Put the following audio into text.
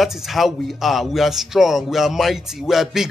That is how we are. We are strong. We are mighty. We are big.